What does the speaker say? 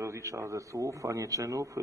Ze słów, a nie czynów.